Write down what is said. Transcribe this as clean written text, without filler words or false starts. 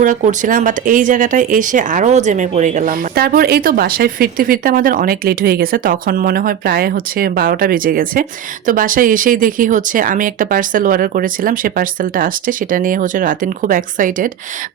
করছিলাম, বাট এই জায়গাটায় এসে আরও জ্যামে পড়ে গেলাম। তারপর এই তো বাসায় ফিরতে ফিরতে আমাদের অনেক লেট হয়ে গেছে, তখন মনে হয় প্রায় হচ্ছে 12টা বেজে গেছে। তো বাসায় এসেই দেখি হচ্ছে আমি একটা পার্সেল অর্ডার করেছিলাম, সে পার্সেলটা আসছে, সেটা নিয়ে হচ্ছে রাতিন খুব এক্সাইটেড।